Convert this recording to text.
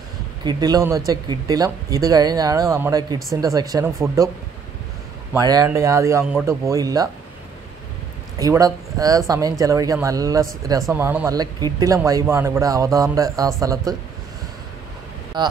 കിടിലം എന്ന് വെച്ചാൽ കിടിലം. ഇത് കഴിഞ്ഞാണ് നമ്മുടെ കിഡ്സിന്റെ സെക്ഷനും ഫുഡും. മഴയാണ്ട് ഞാൻ അധികം അങ്ങോട്ട് പോയില്ല. ഇവിടെ സമയം ചിലവഴിക്കാൻ നല്ല രസമാണ്, നല്ല കിടിലം വൈബാണ് ഇവിടെ അവതാറിന്റെ ആ സ്ഥലത്ത്.